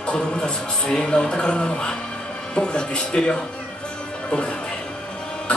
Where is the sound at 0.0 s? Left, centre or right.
Left.